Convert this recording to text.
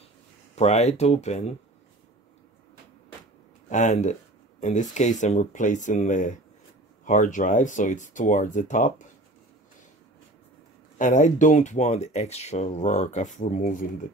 Pry it open, and in this case I'm replacing the hard drive, so it's towards the top. And I don't want the extra work of removing the